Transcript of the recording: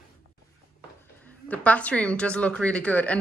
The bathroom does look really good. And